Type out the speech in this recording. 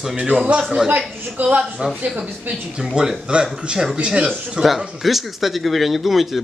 Свой миллион. У вас не хватит шоколада, чтобы всех обеспечить. Тем более. Давай, выключай, выключай. Всё, да. Крышка, кстати говоря, не думайте,